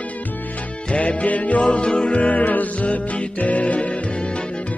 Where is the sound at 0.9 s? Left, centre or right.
Left.